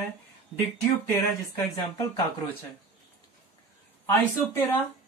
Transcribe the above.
है। डिक्टियोप्टेरा जिसका example cockroach है। आइसोप्टेरा।